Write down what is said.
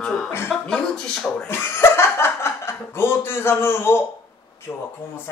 身内しかおれへん。 Go to the Moon を今日は河本さん。